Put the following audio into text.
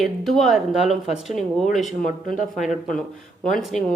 எதுவாக இருந்தாலும் ஃபஸ்ட்டு நீங்கள் ஓவுலேஷன் மட்டும்தான் ஃபைண்ட் அவுட் பண்ணும். ஒன்ஸ் நீங்கள்